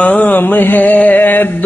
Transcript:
है।